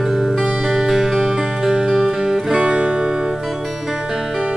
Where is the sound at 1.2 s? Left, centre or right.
Centre.